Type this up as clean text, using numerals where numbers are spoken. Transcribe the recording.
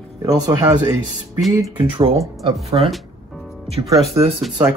It also has a speed control up front. If you press this, it cycles.